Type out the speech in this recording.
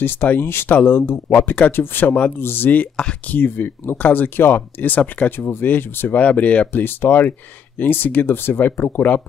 Está instalando o aplicativo chamado ZArchiver. No caso aqui, ó, esse aplicativo verde, você vai abrir a Play Store e em seguida você vai procurar